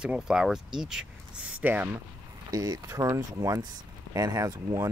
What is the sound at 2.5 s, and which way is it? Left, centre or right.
Speech, right.